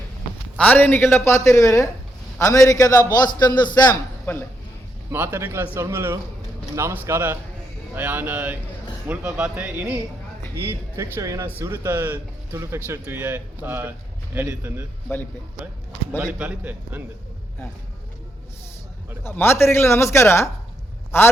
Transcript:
ಆರೇ ನಿಖಿಲ್ಡ ಪಾತಿರುವೆರು ಅಮೆರಿಕದ Boston Sam ಪಲ್ಲೆ. ಮಾತಾಡಿಕ್ಲ ಸೊಲ್ಮಲು ನಮಸ್ಕಾರ. ಯಾನ ಮುಲ್ಪ ಬಾತೆ ಇನಿ ಈ ಪಿಕ್ಚರ್ ಏನ ಸುರುತ ತುಳು ಪಿಕ್ಚರ್ ತುಯೆ ಎಳಿತಂದು. ಬಲಿಪೆ. ಬಲಿಪೆ ಅಂದ್. ಮಾತೆರಿಗಳ ನಮಸ್ಕಾರ.